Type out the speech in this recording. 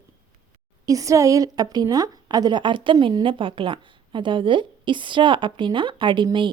இஸ்ராயேல் அப்படின்னா அதோட அர்த்தம் என்ன பார்க்கலாம். அதாவது இஸ்ரா அப்படின்னா அடிமை.